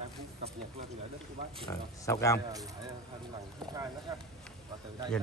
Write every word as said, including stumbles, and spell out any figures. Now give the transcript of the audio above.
Cập nhật lên gửi đến cô bác. À, sau công. Lại thêm lần thứ hai nữa ha. Và từ đây.